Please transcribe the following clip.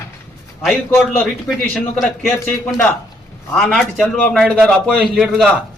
హైకోర్టులో writ petition కూడా care చేయకుండా ఆనాటి చంద్రబాబు నాయుడు గారు అపోజిషన్ లీడర్గా.